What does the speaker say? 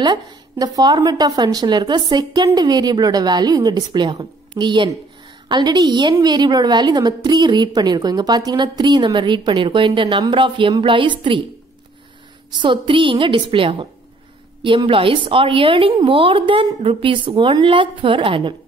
இந்த format of ஃபங்க்ஷன்ல இருக்கிற செகண்ட் வேரியபிளோட வேல்யூ இங்க டிஸ்பிளே ஆகும். இங்க என் ஆல்ரெடி என் வேரியபிளோட வேல்யூ நம்ம 3 ரீட் பண்ணிருக்கோம். இங்க பாத்தீங்கன்னா 3 நம்ம ரீட் பண்ணிருக்கோம். இந்த number of employees 3. So 3 இங்க டிஸ்பிளே ஆகும். Employees are earning more than rupees 1 lakh per annum.